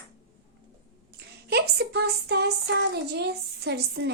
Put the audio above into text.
Hepsi pastel, sadece sarısı.